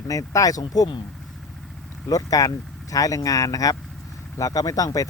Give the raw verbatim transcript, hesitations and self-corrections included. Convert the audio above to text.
ในใต้ทรงพุ่ม ลดการใช้แรงงานนะครับ เราก็ไม่ต้องไป